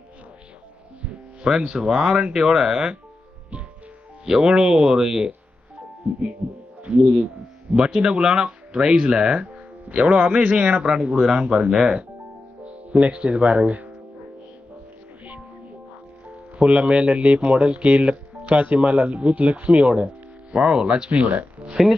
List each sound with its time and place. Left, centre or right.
1.0 s speech: centre
4.3 s speech: centre
6.8 s speech: right
16.5 s speech: right